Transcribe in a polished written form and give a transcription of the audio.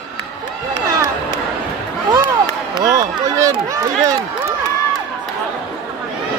Oh, moi ben, moi ben.